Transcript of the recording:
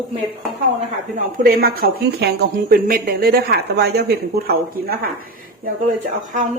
เม็ดของเฮานะคะ พี่น้องผู้ใดมักข้าวแข็งๆก็หุงเป็นเม็ดได้เลยเด้อค่ะ แต่ว่าอย่าเฮ็ดให้ผู้เฒ่ากินเนาะค่ะ เราก็เลยจะเอาข้าว